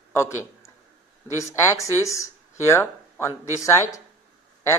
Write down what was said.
Okay, this x is here on this side,